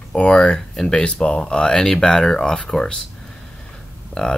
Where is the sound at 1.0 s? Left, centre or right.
Left.